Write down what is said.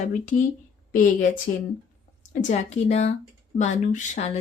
চাবিটি পেয়ে গেছেন, যা কিনা মানুষ।